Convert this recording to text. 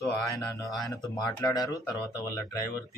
So ఆయనతో మాట్లాడారు. తర్వాత వాళ్ళ డ్రైవర్.